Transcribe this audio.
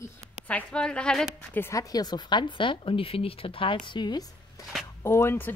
Ich zeig's mal, Halle. Das hat hier so Franze und die finde ich total süß. Und zu